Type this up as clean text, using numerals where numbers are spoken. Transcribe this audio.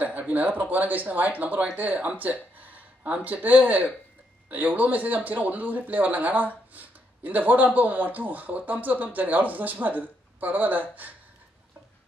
அப்படின்னாரு. அப்புறம் கொஞ்ச நேரம் கழிச்சு நான் வாங்கிட்டு நம்பர் வாங்கிட்டு அமிச்சேன். அமிச்சிட்டு எவ்வளோ மெசேஜ் அமிச்சிடும், ஒன்றும் ரிப்ளை வரலங்க. ஆனால் இந்த ஃபோட்டோ அனுப்ப மட்டும் ஒரு தம்ஸ் அப் அமிச்சேன். எனக்கு அவ்வளோ சந்தோஷமாக இருந்தது. பரவாயில்ல.